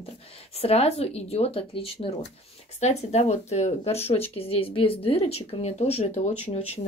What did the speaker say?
Сразу идет отличный рост. Кстати, да, вот горшочки здесь без дырочек, и мне тоже это очень-очень